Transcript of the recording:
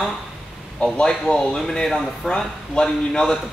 A light will illuminate on the front, letting you know that the